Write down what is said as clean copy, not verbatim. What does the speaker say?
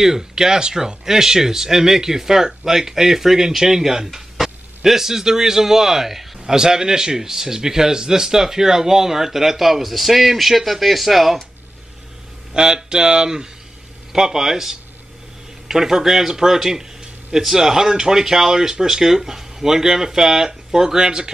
You gastral issues and make you fart like a friggin' chain gun. This is the reason why I was having issues, is because this stuff here at Walmart that I thought was the same shit that they sell at Popeyes, 24 grams of protein, it's 120 calories per scoop, 1 gram of fat, 4 grams of